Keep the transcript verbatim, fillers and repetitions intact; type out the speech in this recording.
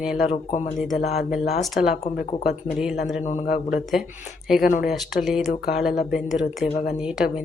ಎಲ್ಲ ರುಬ್ಕೊಂಬಂದಿದ್ದೆಲ್ಲ ಆದಮೇಲೆ ಲಾಸ್ಟಲ್ಲಿ ಹಾಕ್ಕೊಬೇಕು ಕೊತ್ತಂಬರಿ, ಇಲ್ಲಾಂದರೆ ನುಣ್ಣಗಾಗ್ಬಿಡುತ್ತೆ. ಈಗ ನೋಡಿ, ಅಷ್ಟರಲ್ಲಿ ಇದು ಕಾಳೆಲ್ಲ ಬೆಂದಿರುತ್ತೆ. ಇವಾಗ ನೀಟಾಗಿ.